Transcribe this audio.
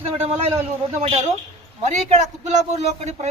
పెట్టడం వల్ల ఇలా వాళ్ళు రోడ్డున పడ్డారు. మరి ఇక్కడ కుత్బుల్లాపూర్లో కొన్ని.